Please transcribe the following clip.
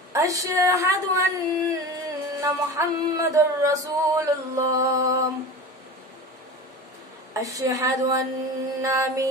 أشهد أن محمد رسول الله. أشهد أن.